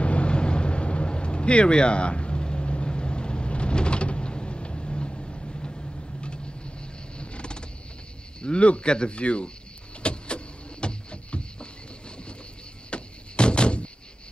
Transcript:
Here we are. Look at the view.